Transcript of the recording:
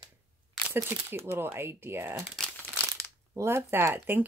Such a cute little idea. Love that. Thank